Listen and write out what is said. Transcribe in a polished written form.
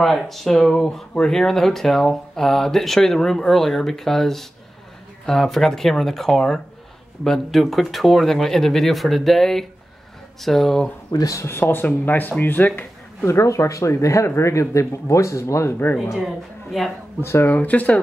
All right, so we're here in the hotel. I didn't show you the room earlier because I forgot the camera in the car. But do a quick tour, then I'm going to end the video for today. So we just saw some nice music. The girls were actually, they had a very good, their voices blended very well. They did, yep. And so just a